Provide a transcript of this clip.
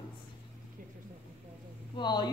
Kicks herself and falls over. Well,